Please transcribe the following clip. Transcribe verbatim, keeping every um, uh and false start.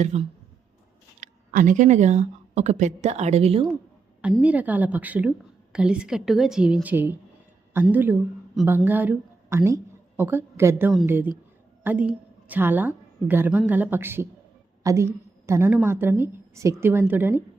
గర్వం. అనగనగా ఒక పెద్ద అడవిలో అన్ని రకాల పక్షులు కలిసికట్టుగా జీవించేవి. అందులో బంగారు అనే ఒక గద్ద ఉండేది. అది చాలా గర్వం గల పక్షి. అది తనను మాత్రమే శక్తివంతుడని.